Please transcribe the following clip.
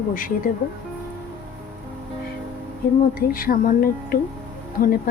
বসিয়ে দেব। এর মধ্যে সামান্য একটু ধনে।